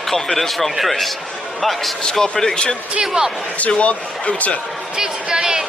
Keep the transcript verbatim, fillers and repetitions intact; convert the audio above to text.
Confidence from Chris. Max, score prediction? two one. two one. Uta. two to Johnny.